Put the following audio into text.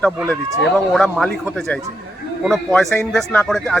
বলে দিচ্ছে এবং ওরা মালিক হতে চাইছে। কোনো পয়সা ইনভেস্ট না করে।